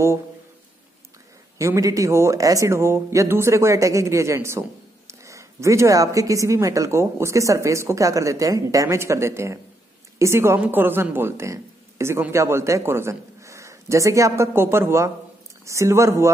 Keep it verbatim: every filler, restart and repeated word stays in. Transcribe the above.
Humidity हो, acid हो या दूसरे कोई अटैकिंग रिएजेंट्स हो, वे जो है आपके किसी भी मेटल को, उसके सरफेस को क्या कर देते हैं, डैमेज कर देते हैं। इसी को हम कोरोजन बोलते हैं। इसी को हम क्या बोलते हैं, कोरोजन। जैसे कि आपका कॉपर हुआ, सिल्वर हुआ।